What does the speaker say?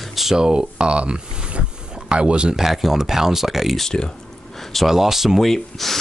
So I wasn't packing on the pounds like I used to. So I lost some weight.